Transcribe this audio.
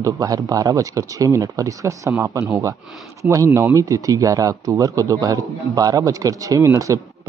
दोपहर 12:06 पर इसका समापन होगा। वहीं नवमी तिथि 11 अक्टूबर को दोपहर 12:06 से।